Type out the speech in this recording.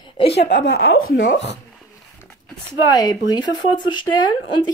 Ich habe aber auch noch zwei Briefe vorzustellen und ich